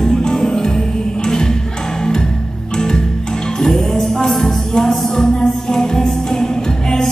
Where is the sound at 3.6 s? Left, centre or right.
Centre.